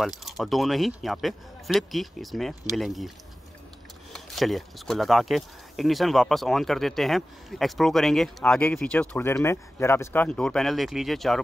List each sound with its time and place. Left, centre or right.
0.0 s speech: centre
4.1 s speech: centre